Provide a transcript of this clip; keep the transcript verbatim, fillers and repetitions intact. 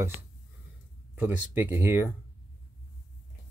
Put a spigot here.